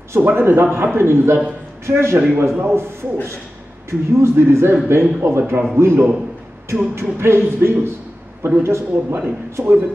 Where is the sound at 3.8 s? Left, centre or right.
Right.